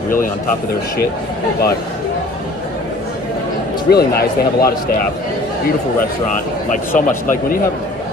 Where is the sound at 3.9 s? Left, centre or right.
Left.